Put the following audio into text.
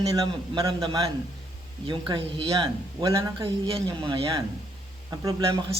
Nila maramdaman yung kahihiyan. Wala nang kahihiyan yung mga yan. Ang problema kasi